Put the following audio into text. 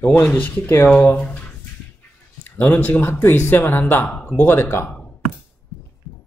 요거는 이제 시킬게요. 너는 지금 학교에 있어야만 한다. 그럼 뭐가 될까?